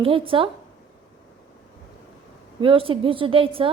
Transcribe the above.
घ्यायचं, व्यवस्थित भिजू द्यायचं.